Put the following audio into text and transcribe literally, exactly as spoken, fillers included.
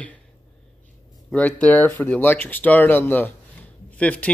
Right there for the electric start on the fifteen.